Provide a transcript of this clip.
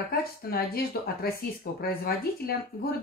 Качественную одежду от российского производителя города.